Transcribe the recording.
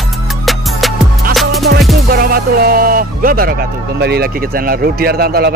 Assalamualaikum warahmatullahi wabarakatuh. Kembali lagi ke channel Rudi Hartanto.